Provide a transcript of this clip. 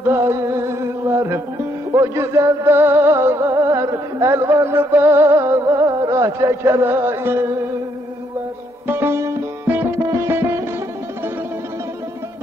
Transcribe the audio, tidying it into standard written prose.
Dayılar, o güzel dağlar, elvanlı bağlar, ah çeker ayılar.